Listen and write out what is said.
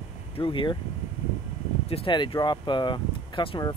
Drew here. Just had to drop a customer.